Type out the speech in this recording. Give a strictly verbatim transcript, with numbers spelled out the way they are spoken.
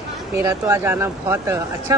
मेरा तो आज आना बहुत अच्छा।